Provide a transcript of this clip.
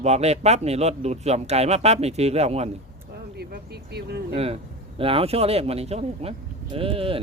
บอกเลขปั๊บนี่รถดูดซ่วมไก่มาปั๊บนี่ถือแล้วงวดนี่ ว่าบีบว่าปีกปีกนึง เออเอาโชว์เลขมานี่โชว์เลขมาเออ